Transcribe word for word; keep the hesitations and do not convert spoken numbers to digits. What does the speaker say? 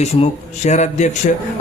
देशमुख, शहराध्यक्ष.